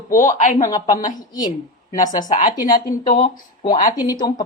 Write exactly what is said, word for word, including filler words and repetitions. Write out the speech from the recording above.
Po ay mga pamahiin. Nasa sa atin natin to kung atin itong.